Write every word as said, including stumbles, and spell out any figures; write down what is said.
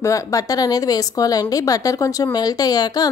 Butter అనేది వేసుకోవాలండి. Butter కొంచెం మెల్ట్ అయ్యాక.